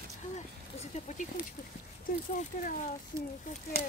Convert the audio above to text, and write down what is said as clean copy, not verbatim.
Hele, musíte potichoučku. To jsou krásný, koukej.